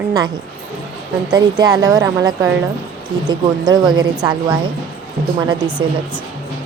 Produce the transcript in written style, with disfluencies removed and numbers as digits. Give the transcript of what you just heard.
पण नाही. नंतर इथे आल्यावर आम्हाला कळलं की इथे गोंधळ वगैरे चालू आहे, ते तुम्हाला दिसेलच.